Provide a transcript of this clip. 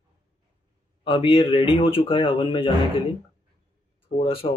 अब ये रेडी हो चुका है ओवन में जाने के लिए। थोड़ा सा।